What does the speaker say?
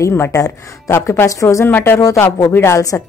मटर। तो आपके पास फ्रोज़न मटर हो तो आप वो भी डाल सकते।